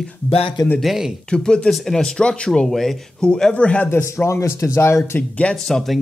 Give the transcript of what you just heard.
back in the day. To put this in a structural way, whoever had the strongest desire to get something